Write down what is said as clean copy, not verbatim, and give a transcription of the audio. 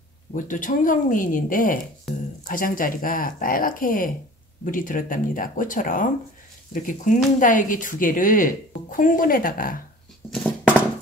이것도 청성미인인데 그 가장자리가 빨갛게 물이 들었답니다. 꽃처럼. 이렇게 국민다육이 두 개를 콩분에다가.